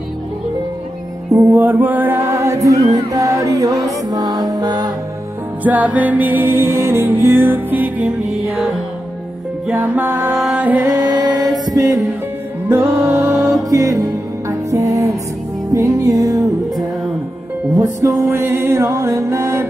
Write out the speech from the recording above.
What would I do without your smart mouth? Driving me in and you kicking me out. Got my head spinning, no kidding. I can't pin you down. What's going on in that?